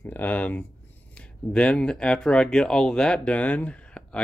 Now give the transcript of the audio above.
Then after I get all of that done, I